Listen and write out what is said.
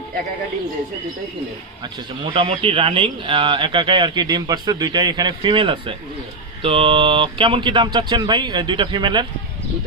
একা একা ডিম দিয়েছে, দুটাই ফিমেল। আচ্ছা আচ্ছা, মোটামুটি রানিং, একা একাই আর কি ডিম পারছে, দুইটাই এখানে ফিমেল আছে। তো কেমন কি দাম চাচ্ছেন ভাই এই দুইটা ফিমেলের?